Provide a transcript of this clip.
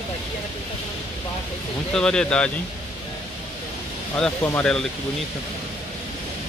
Muita variedade, hein? Olha a flor amarela ali que bonita.